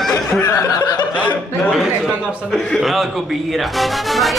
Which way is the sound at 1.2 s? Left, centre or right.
Left.